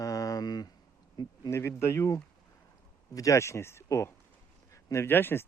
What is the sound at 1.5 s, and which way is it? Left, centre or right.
A man's voice, left.